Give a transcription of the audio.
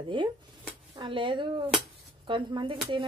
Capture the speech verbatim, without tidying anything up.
లేదు కొంతమందికి తిన.